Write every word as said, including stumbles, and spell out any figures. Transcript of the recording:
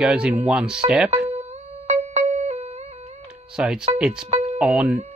Goes in one step. So it's, it's on.